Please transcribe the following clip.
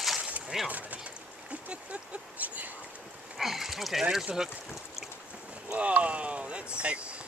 Hang on, buddy. Okay, there's the hook. Whoa, that's... Hey.